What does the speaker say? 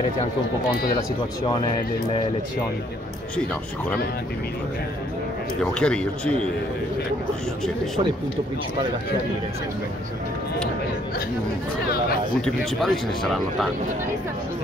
Renderete anche un po' conto della situazione delle elezioni? Sì, no, sicuramente. Dobbiamo chiarirci e vedremo cosa succede. Qual è il punto principale da chiarire, secondo me? Punti principali ce ne saranno tanti.